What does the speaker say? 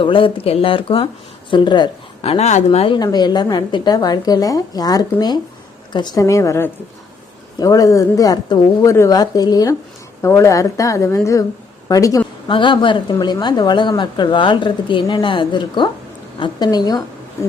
உலகத்துக்கு எல்லாருக்கும் சொல்கிறார். ஆனால் அது மாதிரி நம்ம எல்லாரும் நடத்திட்டா வாழ்க்கையில் யாருக்குமே கஷ்டமே வராது. எவ்வளவு வந்து அர்த்தம், ஒவ்வொரு வார்த்தையிலையும் எவ்வளோ அர்த்தம். அதை வந்து படிக்கும் மகாபாரதம் மூலிமா இந்த உலக மக்கள் வாழ்கிறதுக்கு என்னென்ன இது இருக்கோ அத்தனையும்.